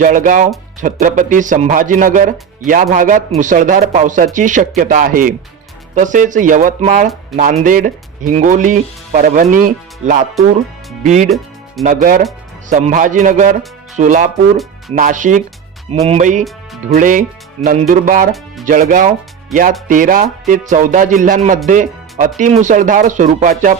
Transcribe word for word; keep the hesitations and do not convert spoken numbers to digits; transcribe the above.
जळगाव, छत्रपती संभाजीनगर या भागात मुसळधार पावसाची शक्यता आहे. तसेच यवतमाळ, नांदेड, हिंगोली, परभणी, लातूर, बीड, नगर, संभाजीनगर, सोलापूर, नाशिक, मुंबई, धुळे, नंदुरबार, जळगाव या तेरा ते चौदा जिल्ह्यांमध्ये अतिमुसळधार स्वरूपाच्या.